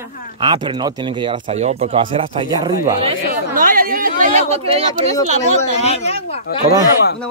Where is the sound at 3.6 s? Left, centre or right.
Right.